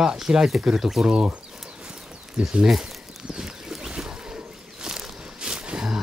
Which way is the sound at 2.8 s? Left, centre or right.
Centre.